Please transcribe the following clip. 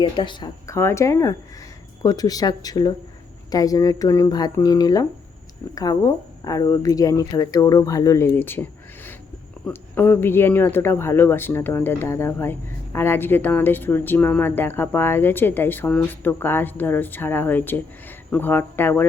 এটা শাক খাওয়া যায় না, কচুর শাক ছিল, তাই জন্য একটুখানি ভাত নিয়ে নিলাম, খাবো। আর ও বিরিয়ানি খাবে, তো ওরও ভালো লেগেছে। ও বিরিয়ানি অতটা ভালোবাসে না তোমাদের দাদা ভাই। আর আজকে তো আমাদের সূর্যি মামার দেখা পাওয়া গেছে, তাই সমস্ত কাজ ধরো ছাড়া হয়েছে, ঘরটা একবারে।